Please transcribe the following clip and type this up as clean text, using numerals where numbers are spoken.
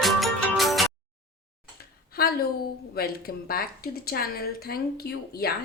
Hello, welcome back to the channel. Thank you.